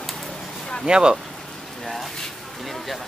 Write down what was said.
Ini apa? Ya, ini rujak, Pak.